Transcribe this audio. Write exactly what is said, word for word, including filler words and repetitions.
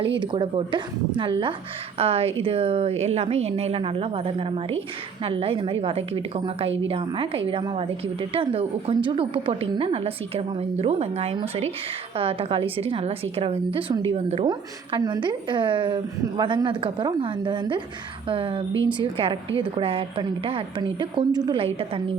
இது கூட போட்டு நல்லா இது எல்லாமே எண்ணெயில் நல்லா வதங்குற மாதிரி நல்லா இந்த மாதிரி வதக்கி விட்டுக்கோங்க. கைவிடாமல் கைவிடாமல் வதக்கி விட்டுட்டு அந்த கொஞ்சோண்டு உப்பு போட்டிங்கன்னா நல்லா சீக்கிரமாக வெந்துடும். வெங்காயமும் சரி தக்காளியும் சரி நல்லா சீக்கிரம் வெந்து சுண்டி வந்துடும். அண்ட் வந்து வதங்கினதுக்கப்புறம் நான் இந்த வந்து பீன்ஸையும் கேரட்டையும் இது கூட ஆட் பண்ணிக்கிட்டேன். ஆட் பண்ணிவிட்டு கொஞ்சோண்டு லைட்டாக தண்ணி.